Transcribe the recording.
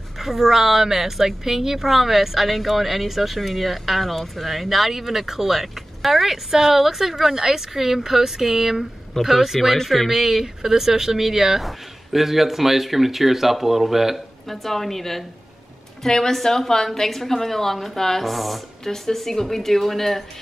Promise, like pinky promise, I didn't go on any social media at all today. Not even a click. All right, so looks like we're going to ice cream post-game, post-win for me for the social media. Liz, we got some ice cream to cheer us up a little bit. That's all we needed. Today was so fun. Thanks for coming along with us. Just to see what we do in a